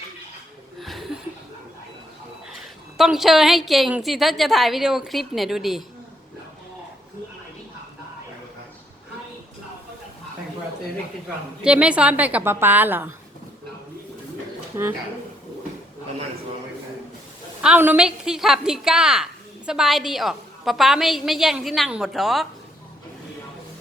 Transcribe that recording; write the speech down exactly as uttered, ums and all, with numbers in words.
ต้องเชอให้เก่งสิถ้าจะถ่ายวิดีโอคลิปเนี่ยดูดิ Tänk på att det är riktigt varmt. เจไม่ซ้อนไปกับป๊าป๊าเหรอฮะ ก็นั่งซ้อนไว้ใกล้ เอ้าหนูไม่ที่ขับที่กล้า สบายดีออกป๊าป๊าไม่ไม่แย่งที่นั่งหมดหรอก